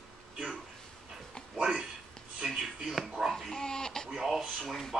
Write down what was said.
Dude, what if, since you're feeling grumpy, we all swing by?